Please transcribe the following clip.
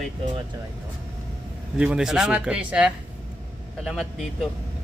Ito at saka ito. Hindi mo na isusukat. Salamat guys ah. Salamat dito.